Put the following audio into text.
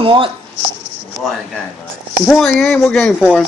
Mate? I'm playing a game, mate. You playing a game? What game you playing?